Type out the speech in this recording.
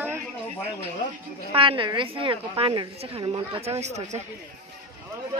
पानहरू रहेछ, यहाँको पानहरू चाहिँ खानु मनपर्छ यस्तो चाहिँ।